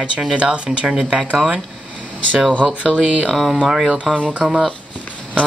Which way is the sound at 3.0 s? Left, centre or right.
Centre.